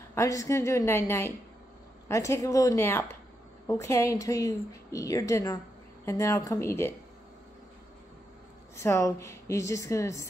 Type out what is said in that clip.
I'm just going to do a night-night. I'll take a little nap, okay, until you eat your dinner, and then I'll come eat it. So you're just going to